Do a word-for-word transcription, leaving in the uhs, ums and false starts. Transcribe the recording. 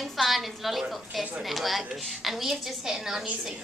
Fun with Lollipop Theatre Network, and we have just hit our new.